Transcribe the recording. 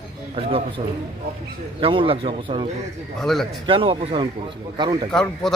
আজকে অপসারণ, কেমন লাগছে অপসারণ করে? ভালো লাগছে। কেন অপসারণ করেছিলেন, কারণটা কি? কারণ।